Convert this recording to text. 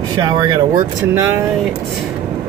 Shower, I gotta work tonight.